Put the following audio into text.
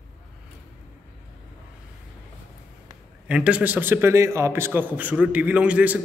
Entrance में सबसे पहले आप इसका खूबसूरत टीवी लाउंज देख सकते।